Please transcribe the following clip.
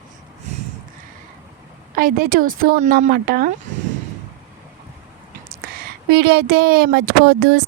అయితే చూస్తూ ఉన్నామన్నమాట. వీడియో అయితే మర్చిపోవద్దు.